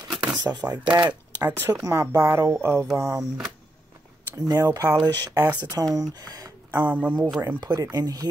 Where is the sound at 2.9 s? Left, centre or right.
Right.